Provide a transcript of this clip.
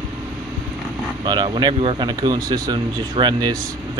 But whenever you work on a cooling system, just run this